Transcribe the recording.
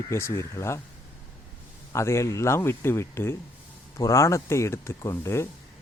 பேசுவீர்களா? அதையெல்லாம் விட்டுவிட்டு புராணத்தை எடுத்துக்கொண்டு.